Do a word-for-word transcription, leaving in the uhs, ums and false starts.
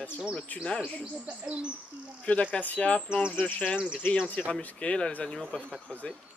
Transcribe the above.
Le tunage. Pieux d'acacia, planche de chêne, grille anti-rat musqué, là les animaux peuvent pas creuser.